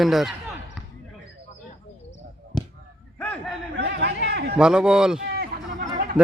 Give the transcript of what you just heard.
ভালো বল।